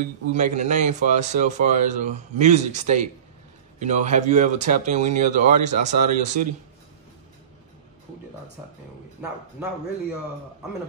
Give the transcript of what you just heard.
We making a name for ourselves as far as a music state. You know, have you ever tapped in with any other artists outside of your city? Who did I tap in with? Not really. I'm in the